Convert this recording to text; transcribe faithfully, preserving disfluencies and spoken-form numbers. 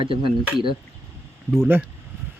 จังซั่นจังซี่เด้อ ดูดเลย